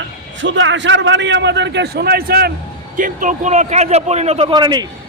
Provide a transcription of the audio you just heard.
শুধু আশার বাণী আমাদেরকে শোনাইছেন, কিন্তু কোনো কাজে পরিণত করেনি।